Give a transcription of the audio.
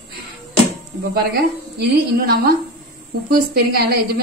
இப்ப பாருங்க, இது இன்னும் நாம உப்பு பெருங்காயம் எல்லாம் எதுவுமே.